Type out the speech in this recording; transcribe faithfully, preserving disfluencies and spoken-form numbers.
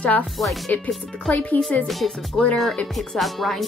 Stuff like it picks up the clay pieces, it picks up glitter, it picks up rhinestones.